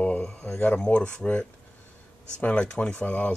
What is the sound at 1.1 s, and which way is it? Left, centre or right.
Speech, left.